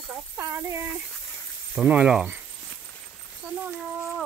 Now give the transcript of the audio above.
Tao nói là.